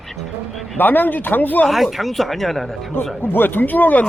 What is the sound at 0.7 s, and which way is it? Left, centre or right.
Speech, left.